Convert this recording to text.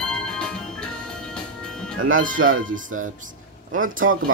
And that's strategy steps. I want to talk about.